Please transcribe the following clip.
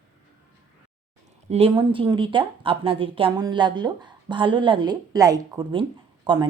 Lemon চিংড়িটা আপনাদের কেমন লাগলো? ভালো লাগলে লাইক করবেন, কমেন্ট।